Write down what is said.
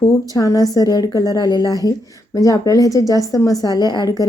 खूप छान असं रेड कलर आलेला आहे. म्हणजे आपल्याला ह्याच्यात जास्त मसाले ॲड.